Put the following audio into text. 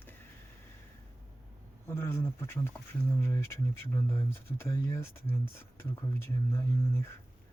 Od razu na początku przyznam, że jeszcze nie przeglądałem, co tutaj jest, więc tylko widziałem na innych.